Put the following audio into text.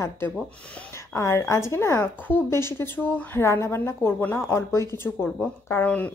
হাত দেবো। আর আজকে না খুব বেশি কিছু রান্নাবান্না করব না, অল্পই কিছু করব, কারণ